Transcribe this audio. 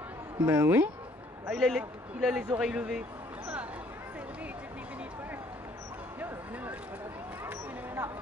Ben oui. Ah, il a les oreilles levées.